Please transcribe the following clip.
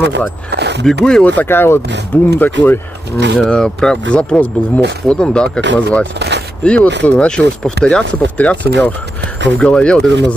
Назвать. Бегу, и вот такая вот бум такой, запрос был в МОЗ подан, да, как назвать. И вот началось повторяться, повторяться у меня в голове вот это.